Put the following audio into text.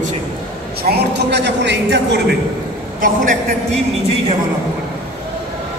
সমর্থকরা যখন এইটা করবে তখন একটা টিম নিজেই ডেভেলপ করবে।